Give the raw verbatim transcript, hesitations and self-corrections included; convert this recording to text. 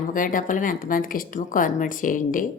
నిమ్మకాయ డబ్బలు ఎంతమందికి ఇష్టమో కామెంట్ చేయండి.